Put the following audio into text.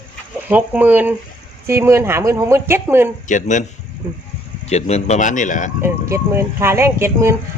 60,000 40,000 50,000 60,000 70,000 70,000 70,000ประมาณนี้แหละ เออ70,000ค่าแรง70,000